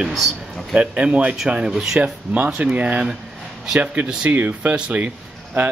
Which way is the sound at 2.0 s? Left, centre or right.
Right.